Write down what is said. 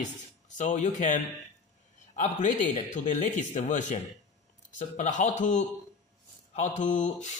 So you can upgrade it to the latest version. So, but how to